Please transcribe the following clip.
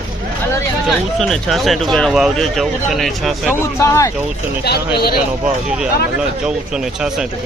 1466 રૂપિયાનો ભાવ છે. 1466, 1466 રૂપિયાનો ભાવ છે. આમાં 1466 રૂપિયા.